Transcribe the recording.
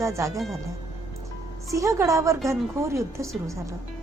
जाग्या झाल्या. सिंहगडावर घनघोर युद्ध सुरू झालं.